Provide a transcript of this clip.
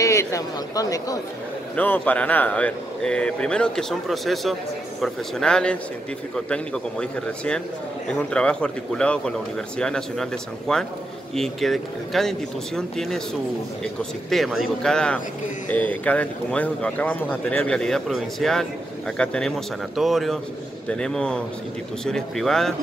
Un montón de cosas. No, para nada. A ver, primero que son procesos profesionales, científico-técnico, como dije recién, es un trabajo articulado con la Universidad Nacional de San Juan y que cada institución tiene su ecosistema, digo, como es, acá vamos a tener vialidad provincial, acá tenemos sanatorios, tenemos instituciones privadas.